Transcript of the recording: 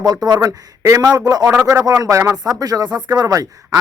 বলতে পারবেন। এই মালগুলো অর্ডার করে ফেলান ভাই, আমার 26,000 সাবস্ক্রাইবার ভাই।